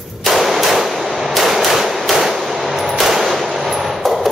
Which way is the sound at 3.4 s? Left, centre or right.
Centre.